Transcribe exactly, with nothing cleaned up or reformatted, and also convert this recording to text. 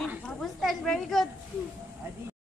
Mabustan, very good.